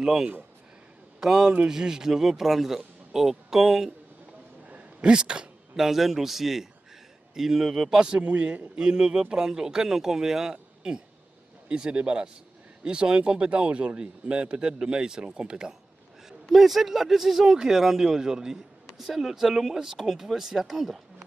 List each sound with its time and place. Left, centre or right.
0.0 s speech: centre
4.6 s a sound: right
5.1 s speech: centre
5.8 s speech: centre
8.1 s speech: right
16.4 s speech: centre